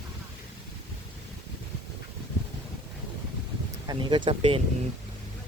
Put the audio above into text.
อันนี้ก็จะเป็น